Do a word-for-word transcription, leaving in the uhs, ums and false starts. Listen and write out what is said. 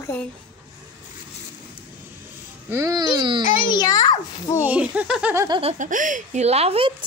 Okay. Mmm. It's a food. You love it?